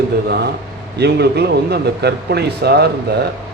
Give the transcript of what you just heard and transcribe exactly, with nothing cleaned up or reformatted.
தான் இவங்களுக்குள்ள வந்து அந்த கற்பனை சார்ந்த.